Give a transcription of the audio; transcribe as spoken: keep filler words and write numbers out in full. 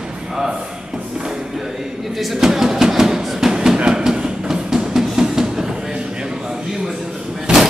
Ah, E tem essa tabela também. Não. Vi, mas ainda.